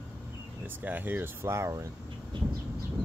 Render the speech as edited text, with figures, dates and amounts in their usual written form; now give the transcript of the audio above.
This guy here is flowering.